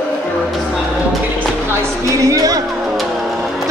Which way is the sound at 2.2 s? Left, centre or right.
Right.